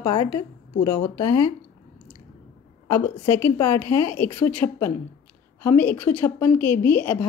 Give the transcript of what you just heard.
Part पूरा होता है। अब सेकंड पार्ट है 156। हमें 156 के भी।